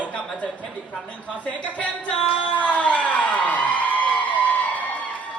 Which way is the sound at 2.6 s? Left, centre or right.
Left.